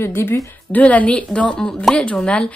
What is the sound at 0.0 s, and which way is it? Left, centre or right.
Speech, left.